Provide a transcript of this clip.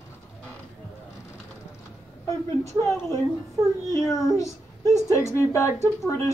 I've been traveling for years. This takes me back to British.